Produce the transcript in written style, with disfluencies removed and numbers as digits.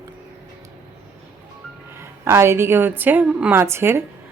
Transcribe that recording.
আর এদিকে হচ্ছে মাছের।